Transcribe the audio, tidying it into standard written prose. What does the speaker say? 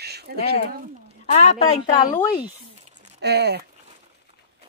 É. Ah, para entrar luz? É.